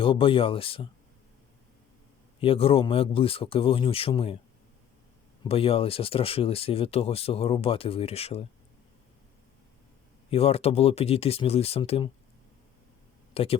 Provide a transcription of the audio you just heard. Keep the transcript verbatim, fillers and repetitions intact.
Його боялися, як грому, як блискавки, вогню, чуми. Боялися, страшилися і від того всього рубати вирішили. І варто було підійти сміливцям тим, так і.